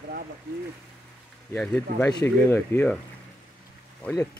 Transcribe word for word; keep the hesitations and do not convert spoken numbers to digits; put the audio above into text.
E a gente vai chegando aqui, ó. Olha.